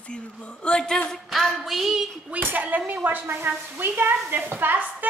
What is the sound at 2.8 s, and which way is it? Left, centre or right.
Speech, right.